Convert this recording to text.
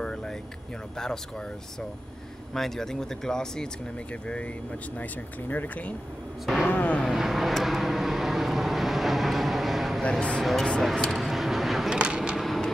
Like, you know, battle scars. So mind you, I think with the glossy, it's gonna make it very much nicer and cleaner to clean. So that is so sexy.